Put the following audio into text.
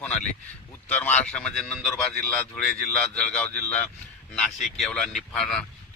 होणार. उत्तर महाराष्ट्रामध्ये नंदुरबार जिल्हा, धुळे जिल्हा, जळगाव जिल्हा, नाशिक, येवला, निफाड.